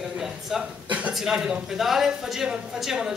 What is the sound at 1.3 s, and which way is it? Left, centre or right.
Speech, right.